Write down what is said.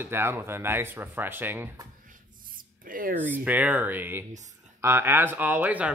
Down with a nice, refreshing Sperry. As always, our